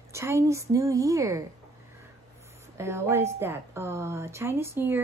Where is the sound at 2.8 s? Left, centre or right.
Centre.